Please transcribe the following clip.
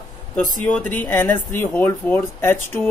तो CO3NH3 whole 4 H2O।